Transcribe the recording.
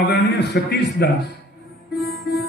आदरणीय Satish Das.